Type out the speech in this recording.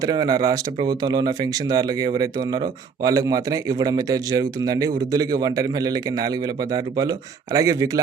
మన రాష్ట్ర ప్రభుత్వంలో ఉన్న పెన్షన్దారులకి ఎవరైతే ఉన్నారో వాళ్ళకి మాత్రమే ఇవ్వడం అయితే జరుగుతుందండి. వృద్ధులకి, ఒంటరి మహిళలకి 4016 రూపాయలు, అలాగే.